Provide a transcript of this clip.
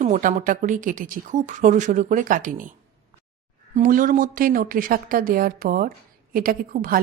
মোটা মোটা করেই কেটেছি, খুব সরু সরু করে কাটিনি। মূলোর মধ্যে নোটে শাকটা দেওয়ার পর এটাকে খুব ভালো।